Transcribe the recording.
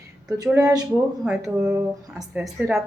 তো চলে আসবো হয়তো আস্তে আস্তে রাত।